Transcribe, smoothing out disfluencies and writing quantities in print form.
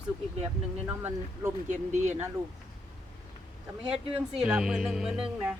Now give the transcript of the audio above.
สุขอีกแบบหนึ่งเนี่ยเนาะมันลมเย็นดีนะลูก ก็มาเฮ็ดอยู่จังซี่ล่ะมื้อหนึงมื้อหนึงนะ